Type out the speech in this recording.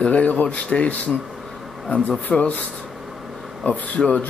The railroad station on the 1st of July.